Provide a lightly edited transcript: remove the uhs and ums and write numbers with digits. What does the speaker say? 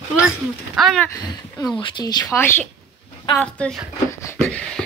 Ana nu știu ce face astăzi.